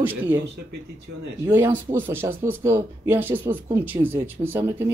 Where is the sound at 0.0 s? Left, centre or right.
Centre.